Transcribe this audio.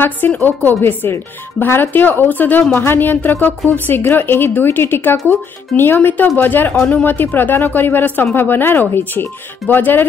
କୋଭାକ୍ସିନ୍ ଓ Covishield. ଭାରତୀୟ ଔଷଧ ମହାନିୟନ୍ତ୍ରକ ଖୁବ୍ ଶୀଘ୍ର ଏହି ଦୁଇଟି ଟିକାକୁ ନିୟମିତ ବଜାର ଅନୁମତି ପ୍ରଦାନ କରିବାର ସମ୍ଭାବନା ରହିଛି। ବଜାରରେ।